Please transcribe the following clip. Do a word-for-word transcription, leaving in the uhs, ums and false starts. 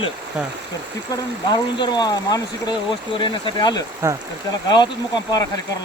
हां. तर तिकडून भारून जर मा- माणूस इकडे वस्तीवर येण्यासाठी आलं हा. तर त्याला गावातच मुक्काम पाराखाली करावा.